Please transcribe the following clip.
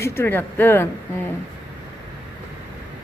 50도를 잡든, 예.